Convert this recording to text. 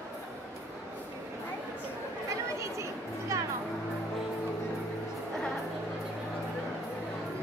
Hello ചേച്ചി, സുഖാണോ?